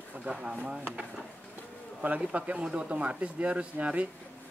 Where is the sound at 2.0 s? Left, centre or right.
Right.